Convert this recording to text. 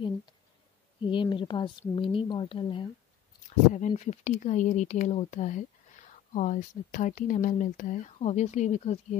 ये मेरे पास mini bottle है, 750 का ये रिटेल होता है और इसमें 13 ml मिलता है। ऑब्वियसली because ये।